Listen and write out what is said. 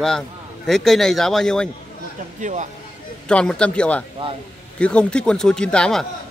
Vâng. Thế cây này giá bao nhiêu anh? 100 triệu ạ. Tròn 100 triệu à? Vâng. Chứ không thích con số 98 à?